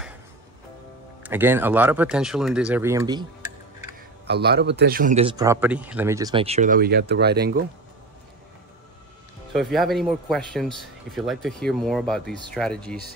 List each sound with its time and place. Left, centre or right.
1.2 s speech: centre
4.3 s a man's voice: right
5.4 s speech: centre; by 7.6 s right
9.5 s speech: centre